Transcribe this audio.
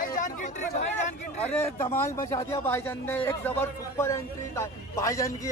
अरे धमाल मचा दिया भाईजान ने, एक जबर सुपर एंट्री भाईजान की।